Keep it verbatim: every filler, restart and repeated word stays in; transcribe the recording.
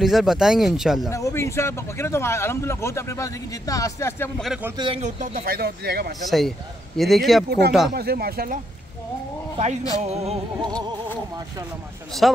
Result बताएंगे इंशाल्लाह। वो भी इंशाल्लाह। बकरे तो अल्हम्दुलिल्लाह बहुत अपने पास, लेकिन जितना आस्ते आस्ते अपन बकरे खोलते जाएंगे उतना उतना फायदा होता जाएगा माशाल्लाह। सही है। ये देखिए अब कोटा हमारे पास है माशाल्लाह, साइज में ओ, ओ, ओ, ओ, ओ, माशाल्लाह माशाल्लाह। सब।